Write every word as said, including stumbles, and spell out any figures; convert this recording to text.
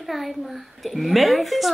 Memphis.